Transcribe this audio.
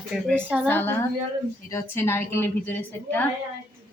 সালাদ। এটা হচ্ছে নারকেলের ভিতরে সেটটা।